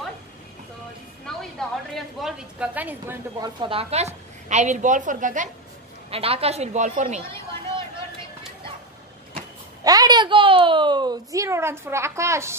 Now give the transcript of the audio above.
So this now is the Adrian's ball, which Gagan is going to ball for the Akash. I will ball for Gagan and Akash will ball for me. There you go! 0 runs for Akash.